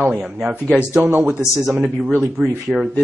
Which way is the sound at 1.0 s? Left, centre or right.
Right.